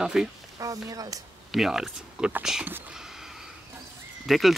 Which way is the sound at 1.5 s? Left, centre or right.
Centre.